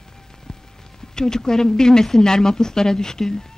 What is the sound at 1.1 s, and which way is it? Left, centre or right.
Speech, centre.